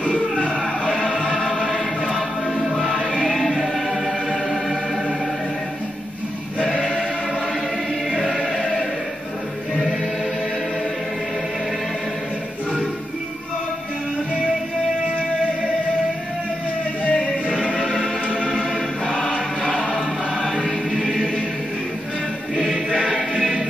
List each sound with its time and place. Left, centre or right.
0.0 s music: left
0.8 s music: left
1.4 s music: centre
17.1 s music: left
19.8 s music: left
20.9 s music: centre